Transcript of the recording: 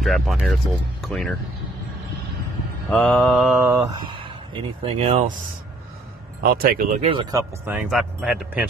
Strap on here, it's a little cleaner. Anything else? I'll take a look. There's a couple things. I had to pinch.